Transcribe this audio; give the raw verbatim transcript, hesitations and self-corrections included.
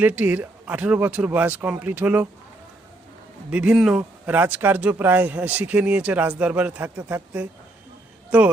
ছেলেটির আঠেরো বছর বয়স কমপ্লিট হলো, বিভিন্ন রাজকার্য প্রায় শিখে নিয়েছে রাজদরবারে থাকতে থাকতে। তো।